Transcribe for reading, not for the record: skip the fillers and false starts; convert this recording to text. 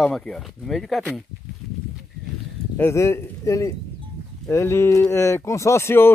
Calma aqui, ó, no meio de capim. Quer dizer, ele consorciou.